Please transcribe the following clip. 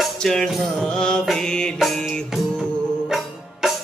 चढ़ावेली हो।